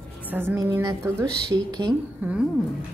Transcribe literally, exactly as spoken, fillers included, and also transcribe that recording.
Essas meninas é tudo chique, hein? Hum.